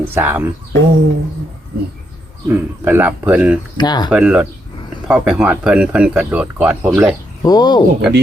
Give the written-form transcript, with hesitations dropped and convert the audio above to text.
3 โอ้ ไปรับเพิ่น เพิ่นรถ พอไปฮอดเพิ่น เพิ่นกระโดดกอดผมเลย โอ้ ดี